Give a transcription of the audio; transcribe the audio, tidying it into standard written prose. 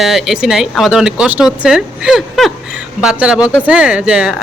AC নাই, আমাদের অনেক কষ্ট হচ্ছে। বাচ্চারা বলতেছে যে।